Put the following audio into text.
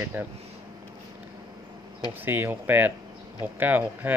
ครับ 64 68 69 65